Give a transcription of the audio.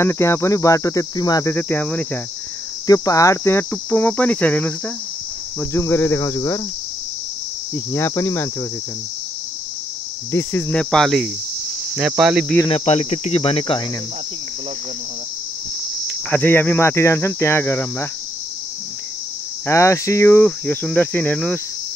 अनि त्यहाँ पनि बाटो त्यति माथि छ, त्यहाँ पनि छ। त्यो पहाड त्यहाँ टुप्पोमा पनि छ, हेर्नुहोस् त। म जुम गरेर देखाउँछु घर। यहाँ पनि मान्छे बसेका छन्। This is Nepali, Nepali वीर नेपाली त्यत्तिकै भनेको होइनन्। अझै हामी माथि जान्छौँ, त्यहाँ गरौँला। See you. यो सुन्दर सिन हेर्नुहोस्।